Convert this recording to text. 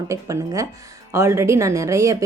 Contact பண்ணுங்கள். Already நான் நிறைய.